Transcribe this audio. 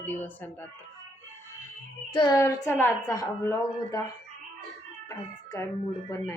दिवस आणि रात्र. तर चला, आजचा हा व्लॉग होता. आज काय मूड पण नाही.